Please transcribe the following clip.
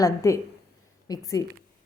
అంతే మిక్సీ.